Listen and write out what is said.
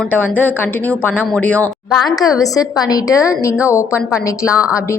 வந்து கண்டினியூ பண்ண முடியும். பேங்க்கை விசிட் பண்ணிவிட்டு நீங்கள் ஓப்பன் பண்ணிக்கலாம் அப்படின்னு.